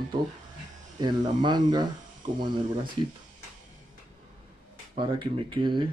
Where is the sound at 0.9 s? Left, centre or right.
Centre.